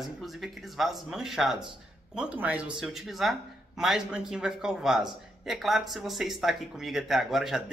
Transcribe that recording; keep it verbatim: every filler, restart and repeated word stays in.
Inclusive aqueles vasos manchados. Quanto mais você utilizar, mais branquinho vai ficar o vaso. E é claro que se você está aqui comigo até agora, já